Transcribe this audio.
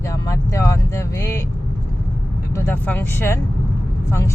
ಈಗ ಮತ್ತೆ on the way to the function.